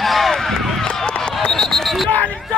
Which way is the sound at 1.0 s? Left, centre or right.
Left.